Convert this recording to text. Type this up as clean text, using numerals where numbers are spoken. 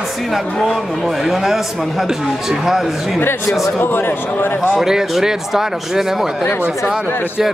Sina govno moje, i onaj Osman Hadžić i Haris Džinović, sve su to Reži ovo, reži, ovo reži. U redu, stvarno, nemojte, stvarno, pretjerujete.